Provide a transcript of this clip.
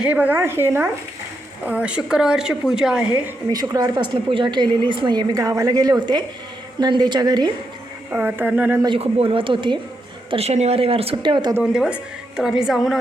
हे बघा, हे ना शुक्रवारची पूजा आहे. मी शुक्रवारपासून पूजा केलेलीच नाही आहे. मी गावाला गेले होते नंदेच्या घरी, तर नणंद माझी खूप बोलवत होती. तर शनिवार रविवार सुट्ट्या होत्या 2 दिवस, तर आम्ही जाऊन.